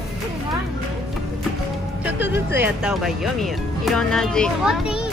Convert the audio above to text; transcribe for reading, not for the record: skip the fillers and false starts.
ちょっとずつやった方がいいよ、みゆ。いろんな味。終わっていい。